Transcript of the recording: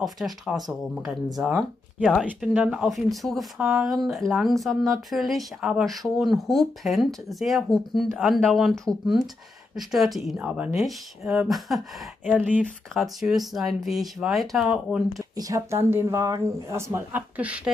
Auf der Straße rumrennen sah. Ja, ich bin dann auf ihn zugefahren, langsam natürlich, aber schon hupend, sehr hupend, andauernd hupend, störte ihn aber nicht. Er lief graziös seinen Weg weiter und ich habe dann den Wagen erstmal abgestellt.